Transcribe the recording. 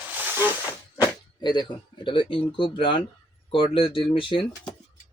এই দেখুন, এটা হলো ইনকো brand cordless drill machine.